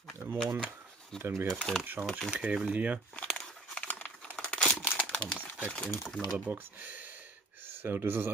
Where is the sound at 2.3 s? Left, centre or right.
Right.